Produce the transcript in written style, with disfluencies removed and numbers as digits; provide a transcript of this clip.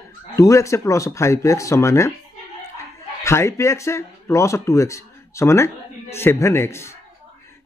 2x plus 5x ସମାନ 5x plus 2x ସମାନ 7x।